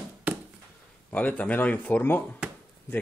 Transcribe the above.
¿Vale? También os informo de